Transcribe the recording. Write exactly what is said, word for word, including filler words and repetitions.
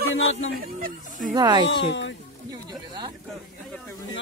Один одному. Зайчик.